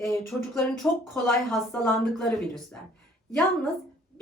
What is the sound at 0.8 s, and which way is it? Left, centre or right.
Speech, centre.